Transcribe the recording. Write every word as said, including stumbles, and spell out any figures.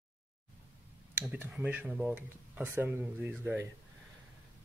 A bit information about assembling this guy.